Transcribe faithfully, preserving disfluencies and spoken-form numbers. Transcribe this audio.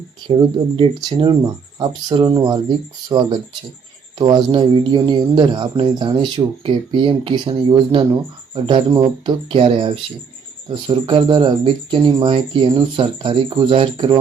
ખેડૂત અપડેટ ચેનલમાં આપ સર્વનું હાર્દિક સ્વાગત છે. તો આજના વિડીયોની અંદર આપણે જાણીશું કે પીએમ કિસાન યોજનાનો અઢારમો હપ્તો ક્યારે આવશે. તો સરકાર દ્વારા અગત્યની માહિતી અનુસાર તારીખો જાહેર કરવા.